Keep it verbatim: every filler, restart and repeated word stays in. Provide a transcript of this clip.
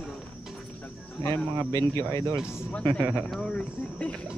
Ayan mga BenQ Idols.